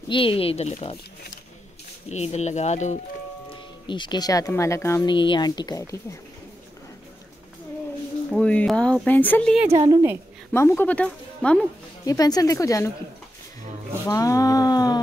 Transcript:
ये इधर लगा दो, ये इधर लगा दो। इसके साथ हमारा काम नहीं है, ये आंटी का है, ठीक है। वाह, पेंसिल ली है जानू ने। मामू को बताओ, मामू ये पेंसिल देखो जानू की। वाह।